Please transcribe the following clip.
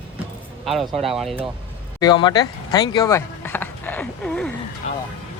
હાલો, soda વાળી જો પીવા માટે. Thank you ભાઈ. હાલો.